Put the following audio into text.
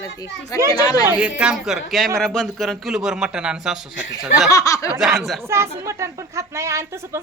मग एक काम कर, कॅमेरा बंद कर आणि किलोभर मटण आण सासूसाठी. चल, जा जा जा. सासू मटण पण खात नाही आणि तसं पण.